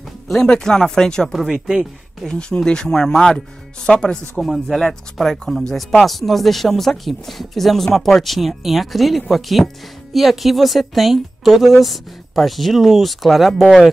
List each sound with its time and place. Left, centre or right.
0.5 s speech: centre
1.5 s speech: centre
2.2 s speech: centre
4.4 s speech: centre